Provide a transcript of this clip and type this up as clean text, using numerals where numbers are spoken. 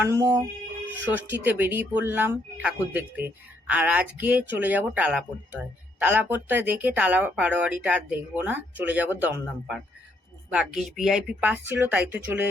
জন্ম ষষ্ঠীতে বেরিয়ে পড়লাম ঠাকুর দেখতে। আর আজকে চলে যাব টালা প্রত্যয়। টালা প্রত্যয় দেখে টালা বারোয়ারিটা আর দেখবো না, চলে যাব দমদম পার্ক। ভাগ্যিস ভিআইপি পাস ছিল, তাই তো চলে।